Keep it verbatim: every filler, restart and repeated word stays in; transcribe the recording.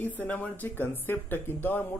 এই সিনেমার যে কনসেপ্টটা কিন্তু আমার।